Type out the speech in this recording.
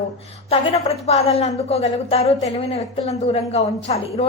తగిన ప్రతిపాదనలు అందుకోగలుగుతారు. తెలివైన వ్యక్తులను దూరంగా ఉంచాలి.